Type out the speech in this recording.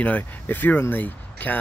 You know, if you're in the car